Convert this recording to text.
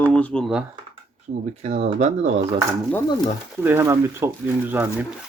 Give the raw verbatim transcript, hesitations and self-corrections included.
Burada. Şunu bir kenara al. Bende de var zaten bundan da. Şurayı hemen bir toplayayım, düzenleyeyim.